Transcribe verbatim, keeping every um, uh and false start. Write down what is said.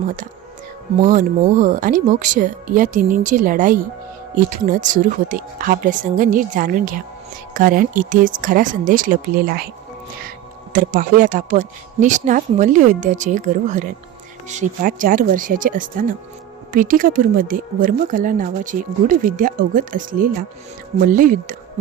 होता. मन, मोह आणि मोक्ष या तिन्हींची लढाई इथूनच सुरू होते. हा प्रसंग नीट जाणून घ्या, कारण इथेच खरा संदेश लपलेला आहे. तर पाहूयात आपण निष्णात मल्लयोद्ध्याचे गर्वहरण. श्रीपाद चार वर्षाचे असताना पीठिकापूरमध्ये वर्मकला नावाची गूढविद्या अवगत असलेला मल्लयुद्ध.